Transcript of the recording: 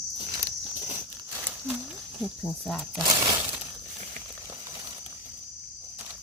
เห็ดผึ้งสาดจ้ะ